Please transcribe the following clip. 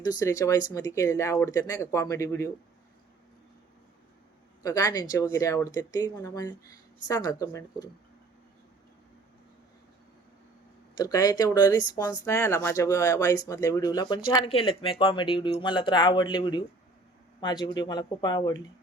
दुसऱ्याच्या वॉईसमध्ये केलेले आवडतात नाही का कॉमेडी व्हिडिओ, का गाण्यांचे वगैरे आवडतात ते मला सांगा कमेंट करून. तर काय तेवढं रिस्पॉन्स नाही आला माझ्या वॉईसमधल्या व्हिडिओला, पण छान केलेत मी कॉमेडी व्हिडिओ, मला तर आवडले व्हिडिओ, माझे व्हिडिओ मला खूप आवडले.